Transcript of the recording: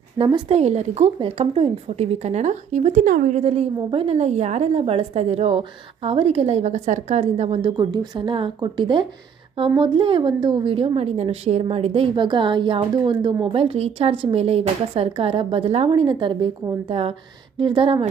ನಮಸ್ತೆ ಎಲ್ಲರಿಗೂ, welcome to Info TV Kannada. ಇವತ್ತಿನ ವಿಡಿಯೋದಲ್ಲಿ ಮೊಬೈಲೆಲ್ಲ ಯಾರೆಲ್ಲ ಬಳಸ್ತಾ ಇದ್ದೀರೋ ಅವರಿಗೆಲ್ಲ ಇವಾಗ ಸರ್ಕಾರದಿಂದ ಒಂದು ಗುಡ್ ನ್ಯೂಸನ್ನು ಕೊಟ್ಟಿದೆ. ಮೊದಲೇ ಒಂದು ವಿಡಿಯೋ ಮಾಡಿ ನಾನು ಶೇರ್ ಮಾಡಿದ್ದೆ. ಇವಾಗ ಯಾವುದೋ ಒಂದು ಮೊಬೈಲ್ ರೀಚಾರ್ಜ್ ಮೇಲೆ ಇವಾಗ ಸರ್ಕಾರ ಬದಲಾವಣೆನ ತರಬೇಕು ಅಂತ ನಿರ್ಧಾರ.